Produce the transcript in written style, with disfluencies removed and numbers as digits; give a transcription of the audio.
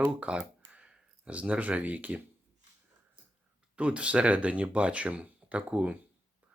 ЛК з нержавійки. Тут всередині бачимо таку.